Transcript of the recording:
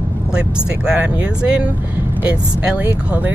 Lipstick that I'm using is LA Colors.